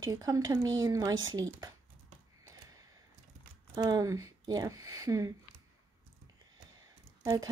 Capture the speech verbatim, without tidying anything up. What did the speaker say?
To come to me in my sleep. Um, yeah. Hmm. Okay.